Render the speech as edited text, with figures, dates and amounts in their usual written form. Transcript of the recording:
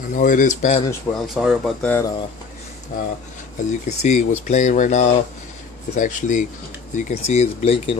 I know it is Spanish, but I'm sorry about that. As you can see, it was playing right now. It's actually, you can see it's blinking.